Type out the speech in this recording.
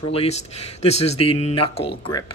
Released. This is the knuckle grip.